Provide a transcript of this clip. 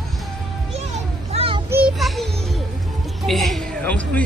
Bien, papi, papi. Bien, vamos.